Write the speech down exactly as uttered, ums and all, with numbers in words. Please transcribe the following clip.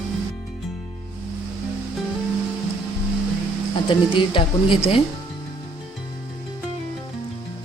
आता मी ती टाकून घेते.